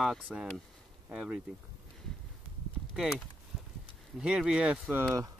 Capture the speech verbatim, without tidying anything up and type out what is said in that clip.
And everything. Okay, and here we have uh,